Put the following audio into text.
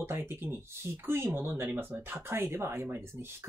対的に低いものになりますので、高いでは誤りですね。低